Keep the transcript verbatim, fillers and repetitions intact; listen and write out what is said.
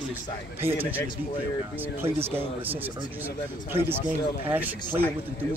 Pay attention to detail, guys. Play this game with a sense of urgency. Play this game with passion. Play it with enthusiasm.